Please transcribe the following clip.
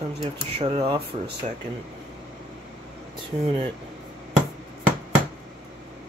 Sometimes you have to shut it off for a second. Tune it.